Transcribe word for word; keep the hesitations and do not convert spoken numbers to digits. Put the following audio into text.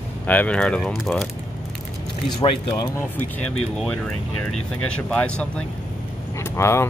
I haven't heard of them, but... He's right, though. I don't know if we can be loitering here. Do you think I should buy something? Um,